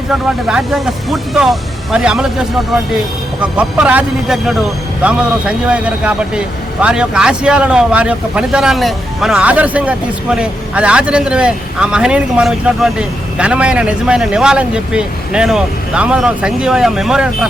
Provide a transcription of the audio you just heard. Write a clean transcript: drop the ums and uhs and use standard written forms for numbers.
రాజ్యాంగ స్ఫూర్తితో మరి అమలు చేసినటువంటి ఒక గొప్ప రాజనీతిజ్ఞుడు దామోదరం సంజీవయ్య గారు. కాబట్టి వారి యొక్క ఆశయాలను, వారి యొక్క పనితనాన్ని మనం ఆదర్శంగా తీసుకొని అది ఆచరించడమే ఆ మహనీయునికి మనం ఇచ్చినటువంటి ఘనమైన నిజమైన నివాళని చెప్పి నేను దామోదరం సంజీవయ్య మెమోరియల్ ట్రస్ట్.